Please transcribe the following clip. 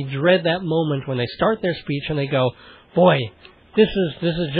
Dread that moment when they start their speech and they go, boy, this is